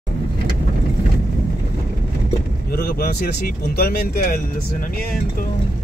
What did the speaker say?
Yo creo que podemos ir así puntualmente al estacionamiento.